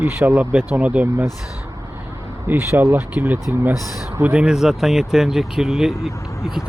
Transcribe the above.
İnşallah betona dönmez. İnşallah kirletilmez. Bu deniz zaten yeterince kirli. İki